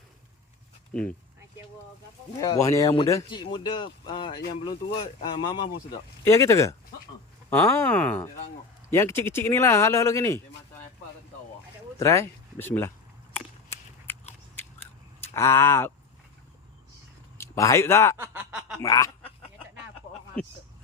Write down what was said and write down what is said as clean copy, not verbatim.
Buahnya yang muda. Kecil muda, yang belum tua, mama pun sedap. Ya gitu ke? Ah. Dia rangup. Yang kecil-kecil ni lah, halus-halus gini. Dia macam apple tapi tawar. Try. Bismillah. Ah. Bahaya tak? Ah. Dia tak nampak orang masuk.